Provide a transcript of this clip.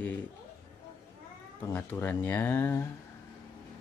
Pengaturannya.